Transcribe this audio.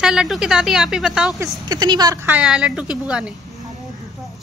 अच्छा लड्डू की दादी आप ही बताओ कितनी बार खाया है लड्डू की बुआ ने?